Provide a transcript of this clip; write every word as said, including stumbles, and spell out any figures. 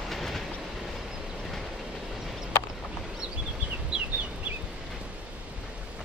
(no speech)